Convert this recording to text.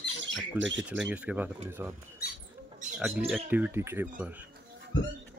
आपको लेके चलेंगे इसके बाद अपने साथ अगली एक्टिविटी के ऊपर।